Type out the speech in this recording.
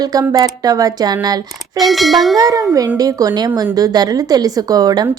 Welcome back to our channel. Friends, బంగారం వెండి కొనే ముందు ధరలు తెలుసుకోవడం.